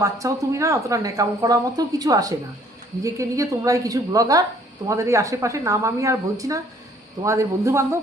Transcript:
বাচ্চাও তুমি না, অতটা ন্যাকামো করার মতো কিছু আসে না। নিজেকে নিজে তোমরাই কিছু ব্লগার, তোমাদের এই আশেপাশে নাম আমি আর বলছি না, তোমাদের বন্ধুবান্ধব।